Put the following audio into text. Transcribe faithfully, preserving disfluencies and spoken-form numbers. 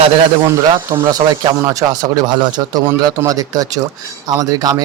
রাধে রাধে বন্ধুরা, তোমরা সবাই কেমন আছো? আশা করি ভালো আছো। তো বন্ধুরা, তোমরা দেখতে পাচ্ছ আমাদের গ্রামে।